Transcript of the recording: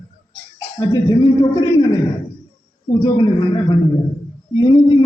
આજે જમીન ટોકરી ન રહી, ઉદ્યોગને મંડળ બની ગયા. એની.